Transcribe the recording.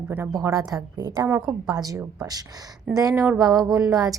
না, ভরা থাকবে। এটা আমার খুব বাজে অভ্যাস। দেন ওর বাবা বলল আজ।